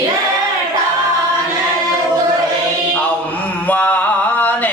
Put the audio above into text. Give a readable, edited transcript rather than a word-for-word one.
அம்மானே.